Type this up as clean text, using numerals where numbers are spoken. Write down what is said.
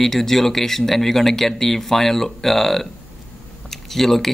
To geolocation, and we're going to get the final geolocation.